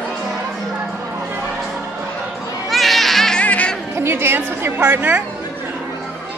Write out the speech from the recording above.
Can you dance with your partner?